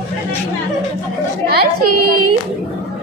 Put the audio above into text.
Arshi.